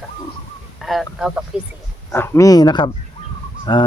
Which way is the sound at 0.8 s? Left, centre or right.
Centre.